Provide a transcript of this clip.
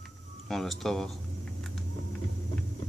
Mola, está abajo.